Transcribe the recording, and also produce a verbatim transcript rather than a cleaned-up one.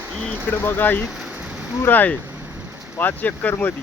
ही इकडे बघा, ही तूर आहे पाच एकरमध्ये.